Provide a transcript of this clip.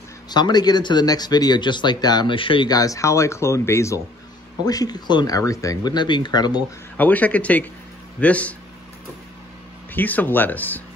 So I'm going to get into the next video just like that. I'm going to show you guys how I clone basil. I wish you could clone everything. Wouldn't that be incredible? I wish I could take this piece of lettuce.